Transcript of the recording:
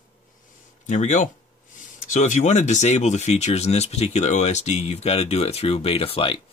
There we go. So if you want to disable the features in this particular OSD, you've got to do it through Betaflight.